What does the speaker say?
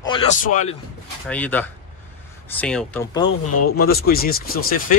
Olha o assoalho aí sem o tampão, uma das coisinhas que precisam ser feitas.